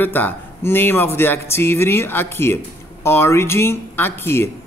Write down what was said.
Tá. Name of the activity aqui. Origin aqui.